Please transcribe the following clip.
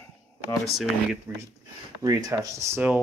Obviously, we need to get reattach the sill.